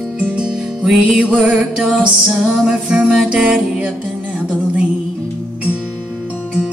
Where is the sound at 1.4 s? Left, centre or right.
Centre.